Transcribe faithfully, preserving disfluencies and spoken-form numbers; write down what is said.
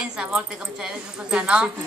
A volte come, cioè, cosa no?